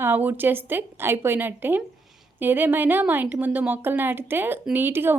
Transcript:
ఊడ్చేస్తే అయిపోయినట్టే. ఏదేమైనా మా ఇంటి ముందు మొక్కలు నాటితే నీట్గా.